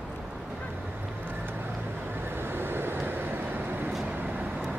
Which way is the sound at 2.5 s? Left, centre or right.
Right.